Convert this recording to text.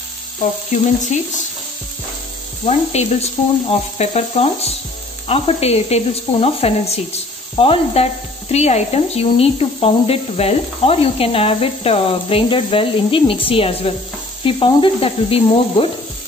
Of cumin seeds, 1 tablespoon of peppercorns, half a tablespoon of fennel seeds. All that three items you need to pound it well, or you can have it grinded well in the mixie as well. If you pound it, that will be more good.